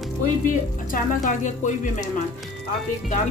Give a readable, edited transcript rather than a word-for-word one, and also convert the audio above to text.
कोई भी अचानक आ गया, कोई भी मेहमान, आप एक दाल।